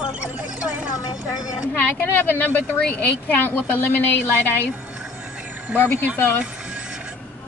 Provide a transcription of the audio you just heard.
Hi, can I have a number 3 8 count with a lemonade, light ice, barbecue sauce?